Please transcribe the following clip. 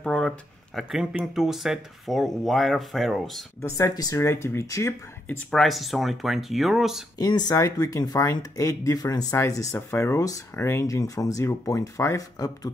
Product, a crimping tool set for wire ferrules. The set is relatively cheap, its price is only 20 euros. Inside we can find 8 different sizes of ferrules, ranging from 0.5 up to